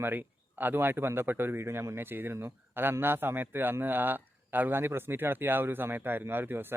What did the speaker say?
അതുമായിട്ട് ബന്ധപ്പെട്ട ഒരു വീഡിയോ ഞാൻ മുന്നേ ചെയ്തിരുന്നു. അത് അന്ന് ആ സമയത്ത്, അന്ന് ആ രാഹുൽ ഗാന്ധി പ്രസ് മീറ്റ് നടത്തിയ ആ ഒരു സമയത്തായിരുന്നു, ആ ഒരു ദിവസം.